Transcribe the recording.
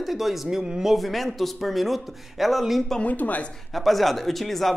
72 mil movimentos por minuto, ela limpa muito mais. Rapaziada, eu utilizava